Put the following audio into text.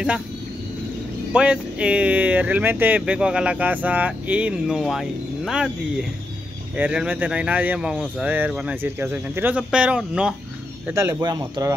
Pues realmente vengo acá a la casa y no hay nadie. Realmente no hay nadie. Vamos a ver, van a decir que yo soy mentiroso, pero no. Ahorita les voy a mostrar.